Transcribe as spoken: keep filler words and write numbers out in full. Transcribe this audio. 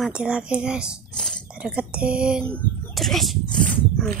Mati lagi guys. Kita deketin terus guys. Nah,